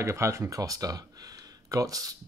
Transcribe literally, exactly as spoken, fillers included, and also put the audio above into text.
I've had from Costa. Got